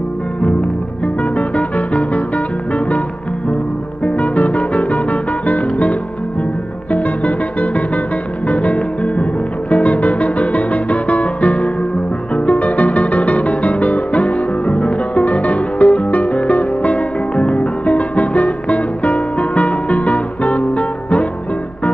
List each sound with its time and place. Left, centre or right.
1.0 s music: left
4.0 s music: left